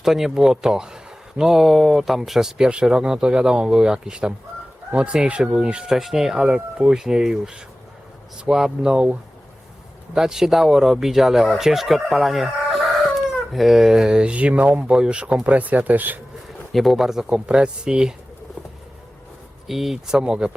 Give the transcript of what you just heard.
To nie było to. No tam przez pierwszy rok, no to wiadomo, był jakiś tam mocniejszy był niż wcześniej, ale później już słabnął. Dać się dało robić, ale o, ciężkie odpalanie zimą, bo już kompresja też nie było bardzo kompresji. I co mogę